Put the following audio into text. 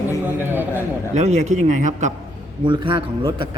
ยังไงก็ไม่หมดอะ แล้วเฮียคิดยังไงครับกับมูลค่าของรถกับ